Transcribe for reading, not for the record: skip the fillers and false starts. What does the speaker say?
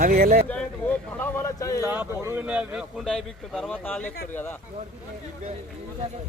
అవి ఎలా? పొరుగునే వీక్కుంటే అయిపోయి తర్వాత వాళ్ళు ఎక్కుతారు కదా.